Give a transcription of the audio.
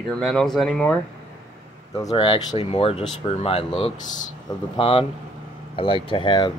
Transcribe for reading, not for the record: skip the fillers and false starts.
Minnows anymore. Those are actually more just for my looks of the pond. I like to have